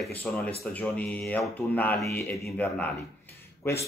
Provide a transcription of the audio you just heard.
Che sono le stagioni autunnali ed invernali. Questo